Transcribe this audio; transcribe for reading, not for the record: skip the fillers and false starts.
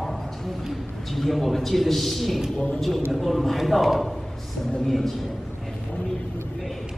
今天我们借着信，我们就能够来到神的面前。 And only through faith.